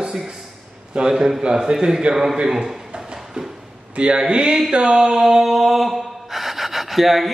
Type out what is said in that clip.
Six. No, este es el Plus. Este es el que rompimos. Tiaguito. Tiaguito.